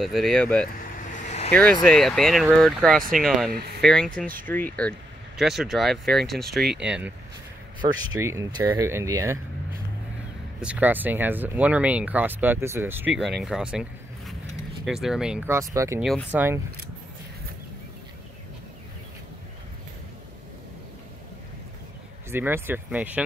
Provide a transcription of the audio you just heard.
Video, but here is a abandoned railroad crossing on Fairington Street, or Dresser Drive, Fairington Street, and First Street in Terre Haute, Indiana. This crossing has one remaining crossbuck. This is a street running crossing. Here's the remaining crossbuck and yield sign. Here's the emergency information.